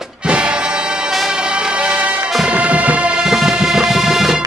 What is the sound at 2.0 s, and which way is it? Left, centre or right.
Music, right.